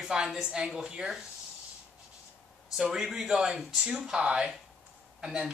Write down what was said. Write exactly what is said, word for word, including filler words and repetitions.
Find this angle here. So we'd be going two pi and then